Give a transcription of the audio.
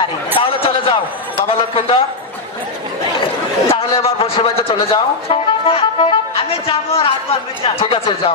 তাহলে চলে যাও বাবা লক্ষিন্দর, তাহলে এবার বসে বাড়িতে চলে যাও। আমি যাবো আর আসবো, আমি ঠিক আছে যাও।